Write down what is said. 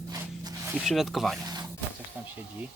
I przy wędkowaniu. Coś tam siedzi.